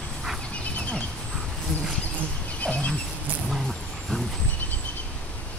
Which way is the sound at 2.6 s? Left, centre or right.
Left.